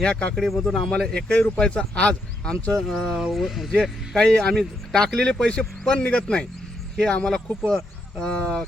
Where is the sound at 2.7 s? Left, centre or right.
Centre.